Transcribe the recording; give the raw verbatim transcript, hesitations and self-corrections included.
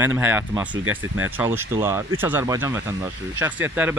Mənim həyatıma sui-qəsd etməyə çalışdılar. Üç Azərbaycan vətəndaşı, şəxsiyyətləri.